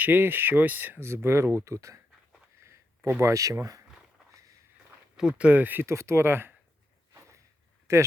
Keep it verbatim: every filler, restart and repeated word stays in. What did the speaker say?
Ще щось зберу тут. Побачимо. Тут е, фітофтора.